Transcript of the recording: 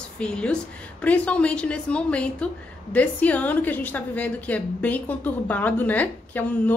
Filhos, principalmente nesse momento desse ano que a gente está vivendo, que é bem conturbado, né? Que é um